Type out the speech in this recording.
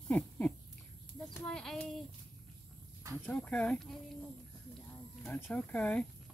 That's why I It's okay. I removed the other. That's okay.